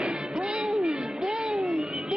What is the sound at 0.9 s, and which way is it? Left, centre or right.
Music, centre.